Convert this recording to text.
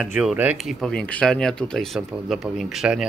Dziurek i powiększania. Tutaj są do powiększania.